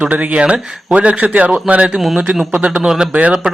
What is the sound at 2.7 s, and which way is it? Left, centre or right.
Speech, centre.